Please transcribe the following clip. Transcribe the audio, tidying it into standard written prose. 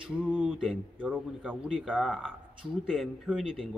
주된, 여러분이니까 우리가 주된 표현이 된.